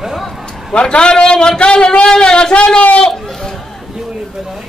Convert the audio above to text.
Marcalo, marcalo, 9, Gallano.